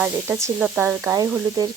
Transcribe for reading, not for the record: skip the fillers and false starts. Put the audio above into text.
আর এটা ছিল তার গায়ে হলুদের।